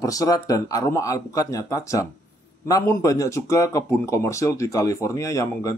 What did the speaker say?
Berserat dan aroma alpukatnya tajam. Namun banyak juga kebun komersil di California yang mengganti.